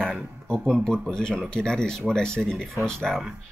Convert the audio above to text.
Open both position. Okay, that is what I said in the first.